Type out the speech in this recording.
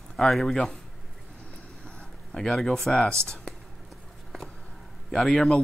All right, here we go. I got to go fast. Yadier.